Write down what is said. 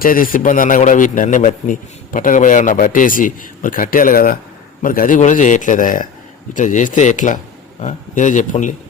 పంచాయతీ సిబ్బంది అన్నా కూడా వీటిని అన్ని బట్టి పట్టకపోయా పట్టేసి మరి కట్టేయాలి కదా. మరి అది కూడా చేయట్లేదా? ఇట్లా చేస్తే ఎట్లా? ఏదో చెప్పండి.